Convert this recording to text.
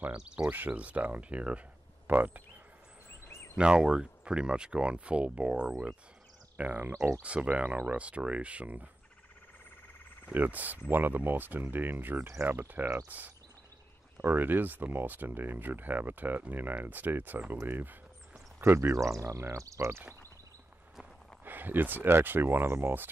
Plant bushes down here, but now we're pretty much going full bore with an oak savanna restoration. It's one of the most endangered habitats, or it is the most endangered habitat in the United States, I believe. Could be wrong on that, but it's actually one of the most